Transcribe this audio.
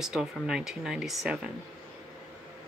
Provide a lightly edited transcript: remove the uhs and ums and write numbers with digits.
Crystal from 1997.